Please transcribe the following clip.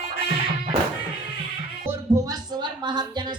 భూర్భువః సువర్మహర్జన.